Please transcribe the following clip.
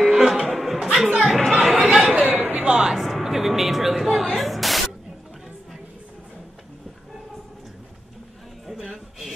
I'm sorry. We lost. Okay, we majorly lost.